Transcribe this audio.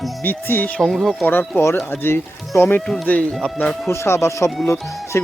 বিচি সংগ্রহ করার পর যে টমেটোর যে আপনার খোসা বা সবগুলো।